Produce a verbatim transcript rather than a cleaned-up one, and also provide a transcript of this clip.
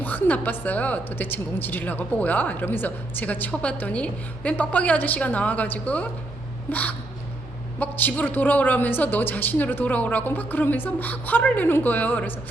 확 나빴어요. 도대체 몽지릴라가 뭐야? 이러면서 제가 쳐봤더니 웬 빡빡이 아저씨가 나와가지고 막, 막 집으로 돌아오라면서 너 자신으로 돌아오라고 막 그러면서 막 화를 내는 거예요. 그래서.